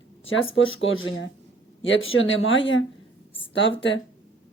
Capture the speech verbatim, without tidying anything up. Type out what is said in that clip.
Час пошкодження. Якщо немає, ставте.